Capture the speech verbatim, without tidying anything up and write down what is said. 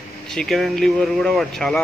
Chicken and liver కూడా వాడు చాలా.